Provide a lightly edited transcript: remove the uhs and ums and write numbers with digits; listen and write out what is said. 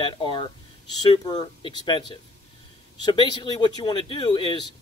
That are super expensive. So basically what you want to do is